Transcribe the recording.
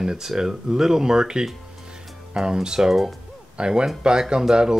It's a little murky, so I went back on that a